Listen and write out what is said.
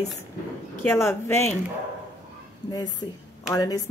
Que ela vem nesse, olha, nesse